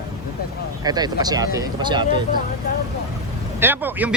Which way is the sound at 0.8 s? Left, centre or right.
Centre.